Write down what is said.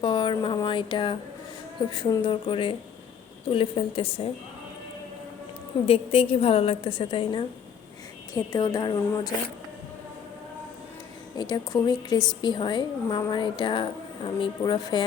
পর মামা এটা খুব সুন্দর করে তুলে ফেলতেছে। দেখতেই কি ভালো লাগতেছে, তাই না? খেতেও দারুণ মজা। এটা খুবই ক্রিস্পি হয়। মামার এটা আমি পুরো ফ্যান।